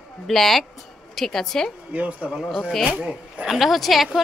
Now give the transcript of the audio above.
Black, ঠিক আছে, ওকে। আমরা হচ্ছে এখন।